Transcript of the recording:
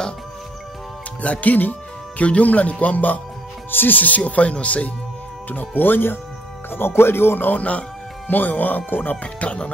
Lakini kiujumla ni kwamba sisi sio final say, tunakuonya kama kweli wewe unaona moyo wako unapatana.